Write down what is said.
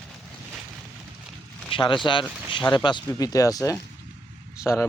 4.5, 5.5 পিপিতে আছে। চারা।